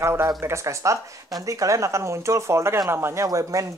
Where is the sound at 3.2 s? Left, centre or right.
Right.